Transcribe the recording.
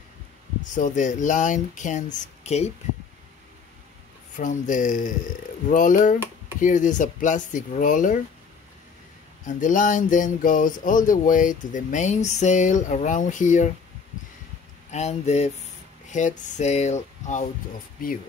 So the line can escape from the roller. Here it is a plastic roller, and the line then goes all the way to the mainsail around here and the head sail out of view.